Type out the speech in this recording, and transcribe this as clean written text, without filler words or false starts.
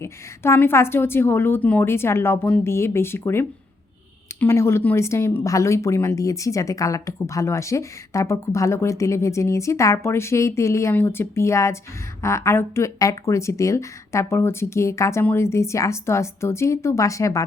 তো আমি ফার্স্টে হচ্ছে হলুদ, মরিচ আর লবণ দিয়ে বেশি করে, মানে হলুদ মরিচটা আমি ভালোই পরিমাণ দিয়েছি যাতে কালারটা খুব ভালো আসে। তারপর খুব ভালো করে তেলে ভেজে নিয়েছি। তারপরে সেই তেলেই আমি হচ্ছে পেঁয়াজ আরও একটু অ্যাড করেছি তেল। তারপর হচ্ছে গিয়ে কাঁচামরিচ দিয়েছি আস্ত আস্ত, যেহেতু বাসায়।